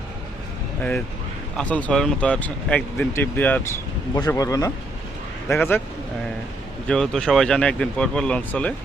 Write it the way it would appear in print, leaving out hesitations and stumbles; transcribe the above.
আসল শহরের মতো আর একদিন টিপ দিয়ে আর বসে পড়বে না। দেখা যাক, যেহেতু সবাই জানে একদিন পর পর লঞ্চ চলে।